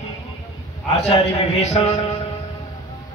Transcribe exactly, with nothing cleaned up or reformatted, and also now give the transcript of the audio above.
Acharya Vibhishan.